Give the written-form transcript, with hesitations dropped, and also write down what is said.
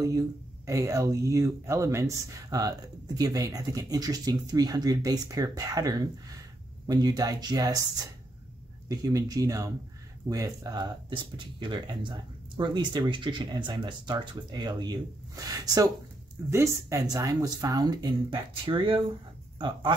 ALU elements give I think, an interesting 300 base pair pattern when you digest the human genome with this particular enzyme, or at least a restriction enzyme that starts with ALU. So this enzyme was found in bacteria,